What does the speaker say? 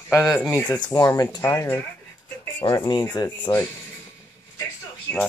Either it means it's warm and tired, or it means it's like not.